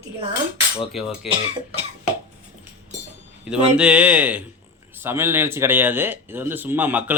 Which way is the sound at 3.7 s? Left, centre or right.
Centre.